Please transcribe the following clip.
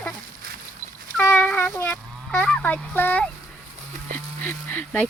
แงบ อร่อยจังเลย ได้